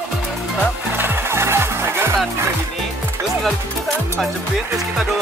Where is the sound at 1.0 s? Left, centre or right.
Right.